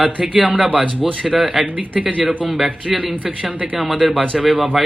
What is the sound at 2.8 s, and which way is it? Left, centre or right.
Speech, centre.